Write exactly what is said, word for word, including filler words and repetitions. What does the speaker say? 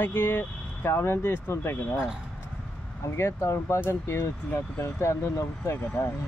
మనకి కామెడీ అంటే ఇస్తుంటాయి కదా, అందుకే తమలపాకు అని పేరు వచ్చింది. అప్పుడు కలిపితే అందరూ నవ్వుతారు కదా.